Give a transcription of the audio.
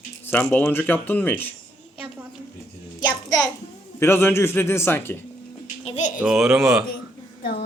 Sen baloncuk yaptın mı hiç? Yapmadım. Yaptım. Biraz önce üfledin sanki. Evet. Doğru mu? Doğru.